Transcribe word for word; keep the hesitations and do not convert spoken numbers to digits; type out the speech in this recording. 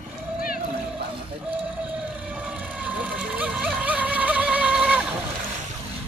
Ano, may pamatay.